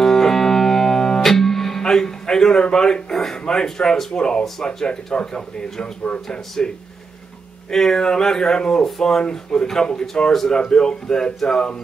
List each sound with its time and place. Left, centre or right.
0.0 s music: centre
2.6 s speech: centre